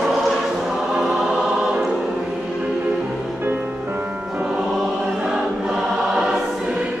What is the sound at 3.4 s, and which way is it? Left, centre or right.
Music, right.